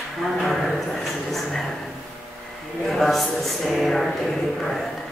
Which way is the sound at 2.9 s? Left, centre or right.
Centre.